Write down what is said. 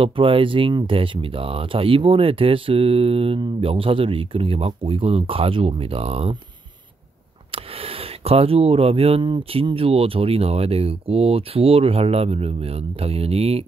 Surprising that입니다. 자, 이번에 that은 명사절을 이끄는 게 맞고 이거는 가주어입니다. 가주어라면 진주어 절이 나와야 되고 주어를 하려면 당연히.